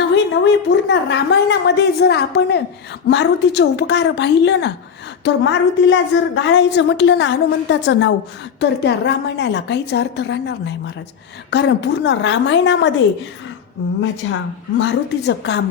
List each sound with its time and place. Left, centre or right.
0.0 s a woman's voice: left
14.2 s a woman's voice: left